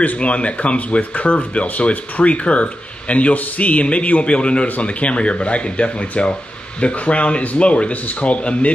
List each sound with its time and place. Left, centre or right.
0.0 s speech: left